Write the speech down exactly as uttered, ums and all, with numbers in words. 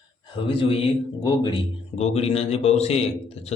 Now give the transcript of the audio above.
હવે જોઈએ ગોગડી. ગોગડીના જે ભાવ છે તો.